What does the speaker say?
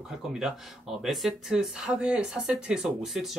할 겁니다. 매 세트 4회, 4세트에서 5세트.